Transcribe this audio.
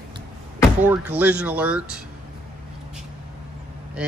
Forward collision alert.